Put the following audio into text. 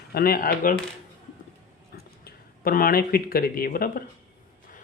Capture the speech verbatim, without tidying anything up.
અને આગળ પ્રમાણે ફિટ કરી દઈએ, બરાબર.